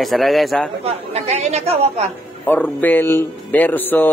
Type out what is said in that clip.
Tara guys ha. Nakain na ka, wapa. Orbel versus.